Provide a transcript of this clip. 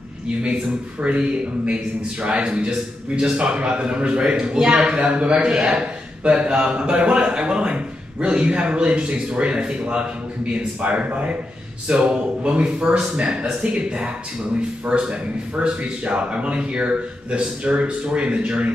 You've made some pretty amazing strides. We just talked about the numbers, right? And we'll go back to that. We'll go back to that. But I wanna like really, you have a really interesting story, and I think a lot of people can be inspired by it. So when we first met, let's take it back to when we first met, when we first reached out. I want to hear the story and the journey.